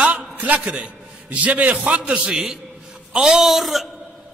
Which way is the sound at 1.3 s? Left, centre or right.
Right.